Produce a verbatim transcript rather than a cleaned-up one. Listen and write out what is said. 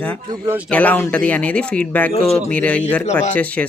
ఎలా ఉంటుంది అనేది ఫీడ్బ్యాక్ మీరు ఇదివరకు పర్చేస్.